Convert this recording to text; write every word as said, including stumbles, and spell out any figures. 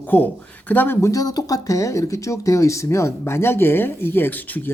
그 다음에 문제도 똑같아. 이렇게 쭉 되어 있으면 만약에 이게 엑스축이야.